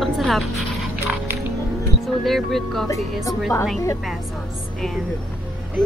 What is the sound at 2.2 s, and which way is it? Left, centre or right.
Speech, centre.